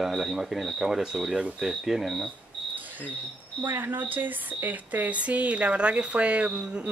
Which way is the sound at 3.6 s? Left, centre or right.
Right.